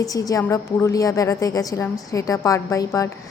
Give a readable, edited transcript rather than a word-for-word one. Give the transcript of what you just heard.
যে আমরা পুরুলিয়া বেড়াতে গেছিলাম, সেটা part by part.